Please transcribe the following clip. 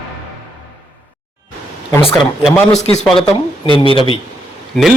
నమస్కారం, ఎంఆర్ న్యూస్కి స్వాగతం. నేను మీ రవి. నెల్లూరు.